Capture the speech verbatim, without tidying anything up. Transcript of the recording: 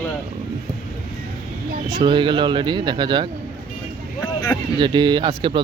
শুরু হয়ে গেল অলরেডি। দেখা যাক, যেটি আজকে।